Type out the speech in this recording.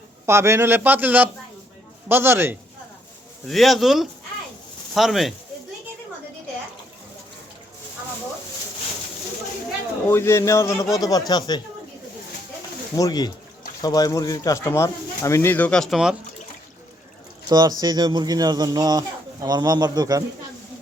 পাবেন হলে পাতিলঝাপ বাজারে রিয়াজুল ফার্মে। ওই যে নেওয়ার জন্য কত পাচ্ছে আছে মুরগি, সবাই মুরগির কাস্টমার, আমি নিজেও কাস্টমার। তো আর সেই যে মুরগি নেওয়ার জন্য আমার মামার দোকান।